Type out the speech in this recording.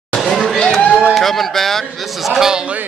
Coming back, this is Colleen.